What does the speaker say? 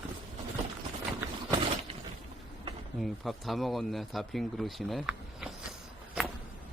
밥 다 먹었네. 다 빈 그릇이네.